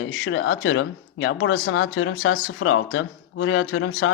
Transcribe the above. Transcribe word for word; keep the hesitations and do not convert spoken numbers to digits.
Şuraya atıyorum. Ya burasını atıyorum saat sıfır altı. Buraya atıyorum saat.